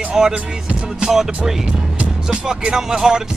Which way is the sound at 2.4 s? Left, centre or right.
Centre.